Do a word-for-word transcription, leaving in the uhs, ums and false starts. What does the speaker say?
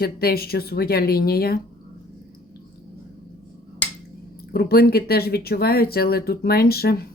Те, що своя лінія. Крупинки теж відчуваються, але тут менше.